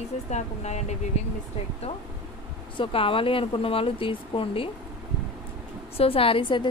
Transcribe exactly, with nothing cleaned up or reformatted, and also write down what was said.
Pieces దాకా ఉన్నాయండి weaving మిస్టేక్తో. So కావాలి అనుకున్న వాళ్ళు తీసుకోండి. సో శారీస్ అయితే.